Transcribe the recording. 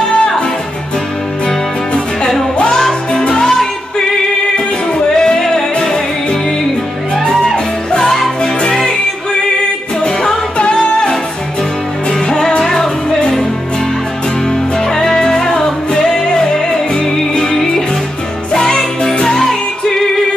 And wash my fears away. Cleanse me with your comfort. Help me, help me. Take me to